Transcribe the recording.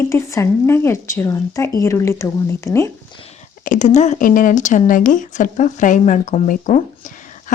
ಈ ರೀತಿ ಸಣ್ಣಗೆ ಹೆಚ್ಚಿರುವಂಥ ಈರುಳ್ಳಿ ತೊಗೊಂಡಿದ್ದೀನಿ. ಇದನ್ನು ಎಣ್ಣೆಯಲ್ಲಿ ಚೆನ್ನಾಗಿ ಸ್ವಲ್ಪ ಫ್ರೈ ಮಾಡ್ಕೊಬೇಕು.